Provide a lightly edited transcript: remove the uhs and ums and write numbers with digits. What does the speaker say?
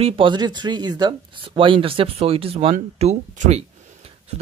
Positive 3 is the y-intercept, so it is 1, 2, 3. So